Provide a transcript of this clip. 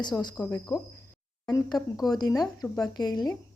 ಸೋಸ್ಕೋಬೇಕು. 1 cup ಗೋಧಿನ ರುಬ್ಬಕ್ಕೆ ಇಲ್ಲಿ.